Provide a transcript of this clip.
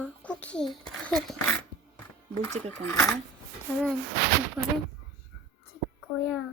쿠키. 뭘 찍을 건가요? 저는 이거를 찍고요.